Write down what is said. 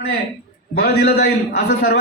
बळ दिलं जाईल असं सर्व.